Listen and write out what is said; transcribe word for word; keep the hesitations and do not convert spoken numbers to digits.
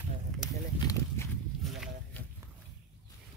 Échale. Ya la.